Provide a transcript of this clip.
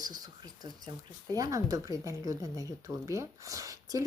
Ісусу Христу всім християнам, добрий день, люди на Ютубі. Ті